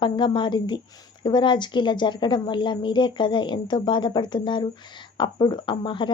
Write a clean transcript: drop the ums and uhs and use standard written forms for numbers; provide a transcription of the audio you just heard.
మారింది. యువరాజుకి ఇలా జరగడం వల్ల మీరే కదా ఎంతో బాధపడుతున్నారు. అప్పుడు ఆ.